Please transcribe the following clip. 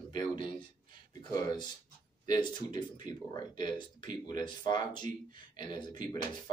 Buildings, because there's two different people, right? There's the people that's 5G and there's the people that's